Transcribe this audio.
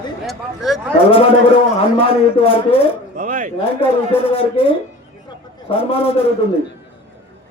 Nallabandagudem Hanuman youth వారికి, anchor Hussain గారికి సన్మానం జరుగుతుంది.